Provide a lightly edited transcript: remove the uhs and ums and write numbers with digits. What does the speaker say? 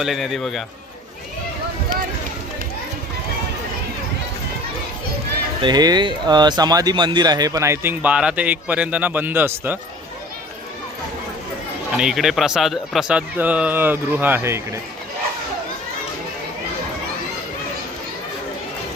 नदी बघा. तर हे समाधी मंदिर आहे, पण I think 12 ते 1 पर्यंत ना बंद असतं. आणि इकडे प्रसाद गृह आहे इकडे.